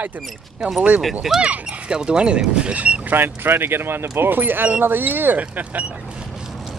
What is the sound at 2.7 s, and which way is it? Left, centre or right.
Boat, right.